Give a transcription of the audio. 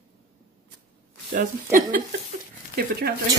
Jasmine. Jasmine. Okay, put your hands right here.